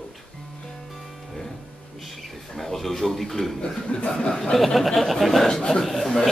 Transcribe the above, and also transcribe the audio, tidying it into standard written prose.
Ja, dus het heeft voor mij al sowieso die kleur niet. Voor mij.